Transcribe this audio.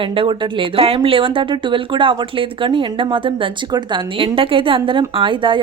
ఎండ కొట్టట్లేదు. టైం 11:30 12 కూడా అవ్వట్లేదు, కానీ ఎండ మాత్రం దంచి కొడుతుంది. ఎండకైతే అందరం ఆయిదాయి.